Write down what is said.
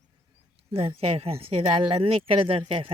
దొరికాయి ఫ్రెండ్స్. ఈ రాళ్ళన్నీ ఇక్కడే దొరికాయి.